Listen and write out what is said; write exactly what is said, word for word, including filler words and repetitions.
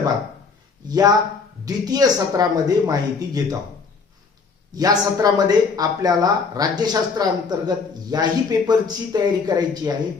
या द्वितीय सत्रामध्ये माहिती घेत आहोत. या सत्रामध्ये आपल्याला राज्यशास्त्रांतर्गत याही पेपरची तयारी करायची आहे.